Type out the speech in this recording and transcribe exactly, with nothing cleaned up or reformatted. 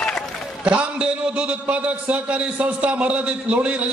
कामधेनू दूध उत्पादक सहकारी संस्था मर्यादित लोणी.